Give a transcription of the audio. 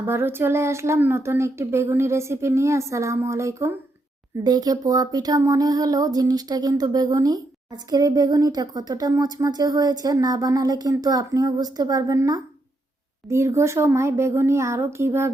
আবারও চলে আসলাম নতুন একটি বেগুনি রেসিপি নিয়ে। আসসালামু আলাইকুম। দেখে পোয়া পিঠা মনে হলেও জিনিসটা কিন্তু বেগুনি। আজকের এই বেগুনিটা কতটা মচমচে হয়েছে না বানালে কিন্তু আপনিও বুঝতে পারবেন না। দীর্ঘ সময় বেগুনি আরও কিভাবে